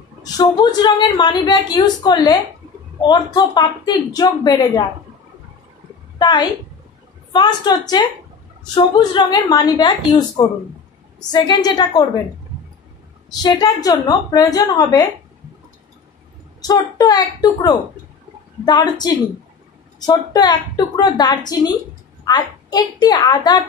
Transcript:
সবুজ রঙের money bag use করলে অর্থ প্রাপ্তির যোগ বেড়ে যায়। তাই ফার্স্ট হচ্ছে সবুজ রঙের money bag use করুন। সেকেন্ড যেটা করবেন, সেটার জন্য প্রয়োজন হবে ছোট্ট এক টুকরো দারচিনি, ছোট্ট এক টুকরো দারচিনি আর একটি আদার।